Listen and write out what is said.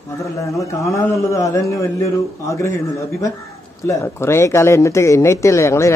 മാത്രമല്ല ഞങ്ങളെ കാണാന്നുള്ളത് അലന് വലിയൊരു ആഗ്രഹമായിരുന്നില്ല അബീബ, അല്ലേ? കുറേ കാലം എന്നിട്ടല്ലേ ഞങ്ങൾ.